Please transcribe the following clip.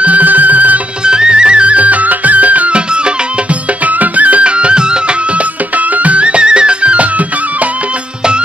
(no speech)